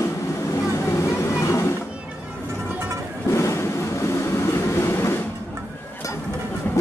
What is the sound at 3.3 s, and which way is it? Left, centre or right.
Train, left.